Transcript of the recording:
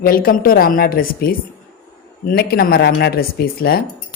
Welcome to Ramnad recipes. இன்றைக்கி நம்ம ராம்நாட் ரெசிபீஸில்